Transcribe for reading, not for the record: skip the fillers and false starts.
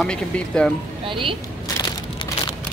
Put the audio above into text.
Mommy can beat them. Ready?